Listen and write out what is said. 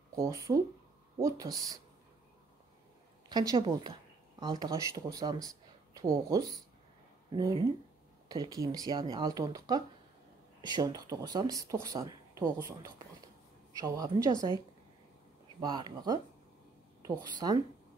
Қосу 30. Қанша болды? 6-ға 3-ті қосамыз, 9, 0 тіркейміз, яғни 6 ондыққа 3 ондықты қосамыз, 90, 9 ондық болды. Жауабын жазайық. Барлығы 90.